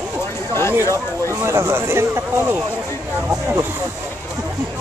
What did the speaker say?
Número así.